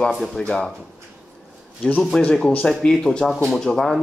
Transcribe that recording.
Abbia pregato. Gesù prese con sé Pietro, Giacomo, Giovanni.